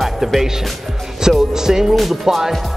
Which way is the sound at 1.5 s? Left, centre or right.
Centre.